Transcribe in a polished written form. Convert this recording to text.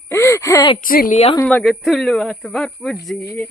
Actually ಅಮ್ಮಗ ತುಳು ಆತು ಬರ್ಪುಜ್ಜಿ.